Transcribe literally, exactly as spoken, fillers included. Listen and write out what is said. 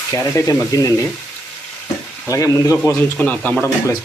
Carrot అయితే మగ్గిందండి. అలాగే ముందుగా కోసి ఉంచుకున్న టమాటా ముక్కలు.